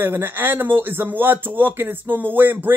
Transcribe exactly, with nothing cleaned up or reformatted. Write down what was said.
An animal is a muad to walk in its normal way and break.